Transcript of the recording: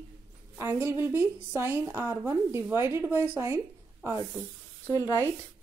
Angle will be sine R1 divided by sine R2. So we'll write.